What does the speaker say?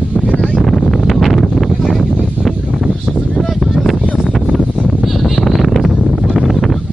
Забирайте.